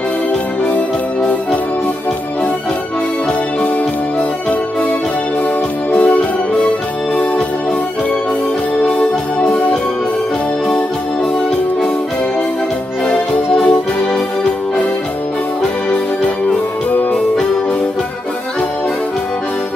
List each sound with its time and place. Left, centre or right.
5.9 s organ: left
9.4 s organ: left
13.1 s music: left
15.9 s music: left